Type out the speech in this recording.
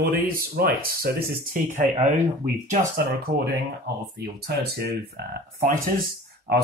Right, so this is TKO. We've just done a recording of the Alternative Fighters. I was